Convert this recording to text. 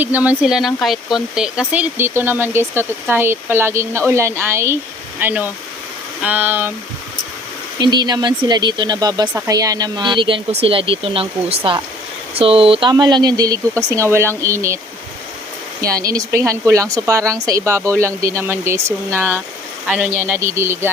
Naman sila ng kahit konti. Kasi dito naman guys, kahit palaging naulan ay, ano, hindi naman sila dito nababasa. Kaya naman, diligan ko sila dito ng kusa. So, tama lang yung dilig ko kasi nga walang init. Yan, inisprayhan ko lang. So, parang sa ibabaw lang din naman guys yung na, ano niya, nadidiligan.